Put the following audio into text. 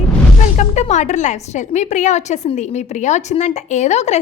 Welcome to modern lifestyle. మీ ప్రియా వచ్చేసింది. మీ ప్రియా వచ్చిందంటే ఏదో ఒక